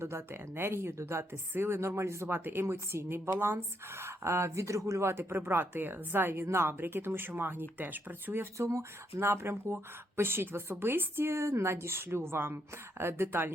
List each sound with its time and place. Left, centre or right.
0.0 s speech: right
8.5 s speech: right